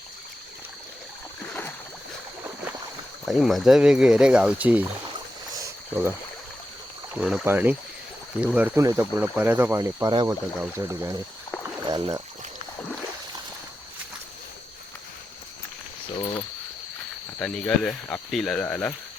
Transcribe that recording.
आई मजा वेगळी आहे रे गावची. बघा पूर्ण पाणी हे वरतून येतं, पूर्ण पर्याचं पाणी, पर्या बोलतात गावच्या ठिकाणी याला. सो आता निघालोय आपटीला जायला.